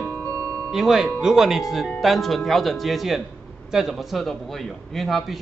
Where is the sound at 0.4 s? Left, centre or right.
Right.